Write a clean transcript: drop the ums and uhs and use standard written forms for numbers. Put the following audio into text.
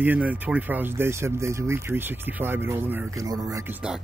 In 24 hours a day, 7 days a week, 365 at allamericanautorecords.com.